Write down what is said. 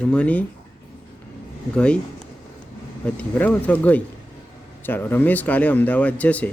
Germany ગઈ હતી, બરાબર, અથવા ગઈ. ચાલો, રમેશ કાલે અમદાવાદ જશે.